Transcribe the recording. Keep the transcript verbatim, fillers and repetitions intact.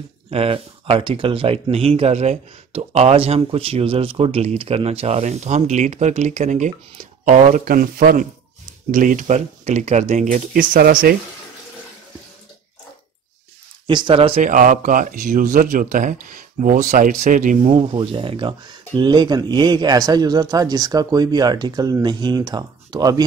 Article right नहीं कर रहे। तो आज हम कुछ यूज़र्स को डिलीट करना चाह रहे हैं, तो हम डिलीट पर क्लिक करेंगे और कंफर्म डिलीट पर क्लिक कर देंगे। तो इस तरह से इस तरह से आपका यूज़र जो होता है वो साइट से रिमूव हो जाएगा। लेकिन ये एक ऐसा यूज़र था जिसका कोई भी आर्टिकल नहीं था। तो अभी।